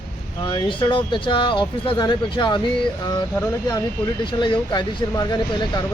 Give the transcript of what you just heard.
Instead of त्याच्या ऑफिसला जाण्यापेक्षा आम्ही ठरवलं की आम्ही पोलीस स्टेशनला येऊ, कायदेशीर मार्गाने पहिले कारवाई.